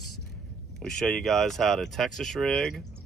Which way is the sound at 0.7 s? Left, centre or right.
Centre.